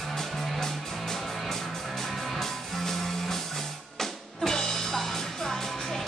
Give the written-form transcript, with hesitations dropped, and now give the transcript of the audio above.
The world is fucking crying shame.